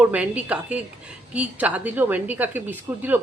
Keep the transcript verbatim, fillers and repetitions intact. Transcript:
Mandy কাকে কি চা দিল, ম্যান্ডি কাকে বিস্কুট দিল।